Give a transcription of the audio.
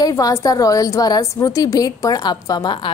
Vansda royal દ્વારા સ્મૃતિ ભેટ પણ આપવામાં આવી.